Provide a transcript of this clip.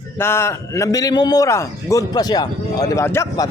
Na nabili mo mura, good pa siya. O, di ba? Jackpot.